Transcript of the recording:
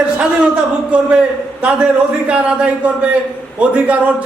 স্বাধীনতা ভোগ করবে, তাদের অধিকার আদায় করবে, অধিকার অর্জন।